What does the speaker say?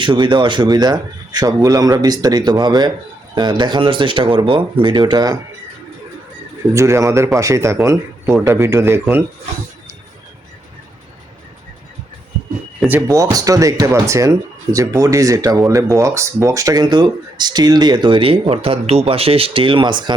সুবিধা অসুবিধা সবগুলো আমরা বিস্তারিতভাবে দেখানোর চেষ্টা করব। ভিডিওটা জুড়ে আমাদের পাশেই থাকুন, পুরোটা ভিডিও দেখুন। যে বক্সটা দেখতে পাচ্ছেন, যে বডি যেটা বলে বক্সটা কিন্তু স্টিল দিয়ে তৈরি, অর্থাৎ দুপাশে স্টিল, মাঝখানে।